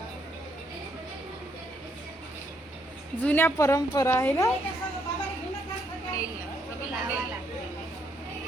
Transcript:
जुन्या परंपरा आहे ना.